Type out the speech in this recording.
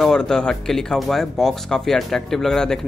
और द हटके लिखा हुआ है। बॉक्स काफ़ी अट्रैक्टिव लग रहा है देखने।